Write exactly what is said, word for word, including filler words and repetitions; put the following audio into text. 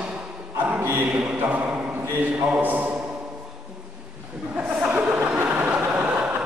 Angehen, und davon gehe ich aus.